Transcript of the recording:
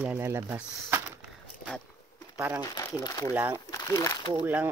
Lalabas. At parang kinukulang.